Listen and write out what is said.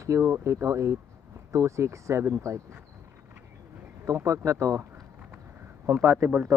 Q808 2675. Itong fork na to, compatible to.